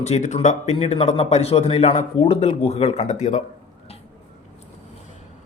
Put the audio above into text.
ചെയ്തിട്ടുണ്ട്. പിന്നീട് നടന്ന പരിശോധനയിലാണ് കൂടുതൽ ഗുഹകൾ കണ്ടെത്തിയത്.